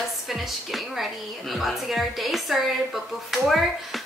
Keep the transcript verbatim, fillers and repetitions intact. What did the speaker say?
Just finished getting ready, mm-hmm. about to get our day started, but before